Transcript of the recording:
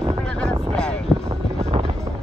We are going to stay.